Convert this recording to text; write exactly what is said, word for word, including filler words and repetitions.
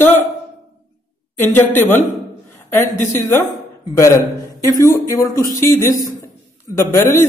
The injectable and this is the barrel. If you able to see this, the barrel is